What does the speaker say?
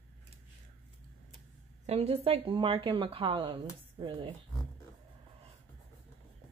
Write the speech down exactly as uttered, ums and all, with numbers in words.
So I'm just like marking my columns, really.